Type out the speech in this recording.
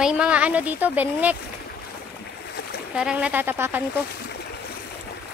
May mga ano dito, benek. Parang natatapakan ko.